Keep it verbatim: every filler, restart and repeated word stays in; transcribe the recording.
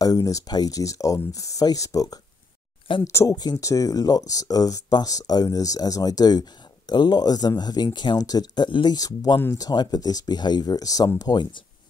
owners pages on Facebook. And talking to lots of bus owners as I do, a lot of them have encountered at least one type of this behaviour at some point.